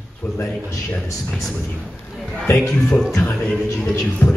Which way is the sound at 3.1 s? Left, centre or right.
Left.